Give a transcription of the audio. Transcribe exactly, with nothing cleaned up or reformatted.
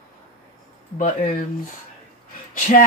Buttons. Chat.